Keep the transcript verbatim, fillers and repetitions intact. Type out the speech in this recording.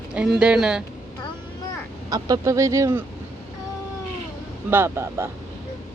എന്താണ്? അപ്പപ്പ വരും. ബാ ബാ ബാ.